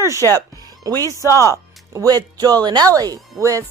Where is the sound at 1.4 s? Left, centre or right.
Right.